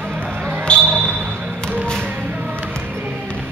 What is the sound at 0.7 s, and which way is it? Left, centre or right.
Basketball bounce, left.